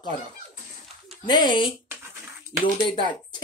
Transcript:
Nay, you don't date that.